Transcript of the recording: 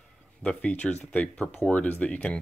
The features that they purport is that you can